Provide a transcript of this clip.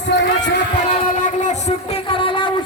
सर्वस्व पडायला लागलं, सुट्टी करायला.